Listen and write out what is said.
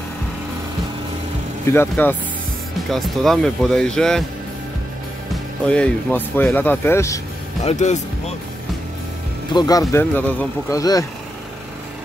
Pilatka z Castoramy bodajże. Ojej, już ma swoje lata też. Ale to jest ProGarden, zaraz wam pokażę.